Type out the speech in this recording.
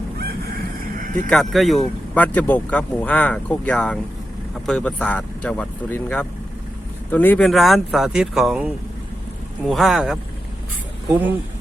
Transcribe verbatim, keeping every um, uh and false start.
พิกัดก็อยู่บ้านจบกครับ หมู่ห้าโคกยางอำเภอปราสาทจังหวัดสุรินทร์ครับ ตรงนี้เป็นร้านสาธิตของ หมู่ห้าครับ คุ้ม